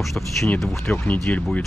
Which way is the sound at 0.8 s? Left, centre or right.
Left.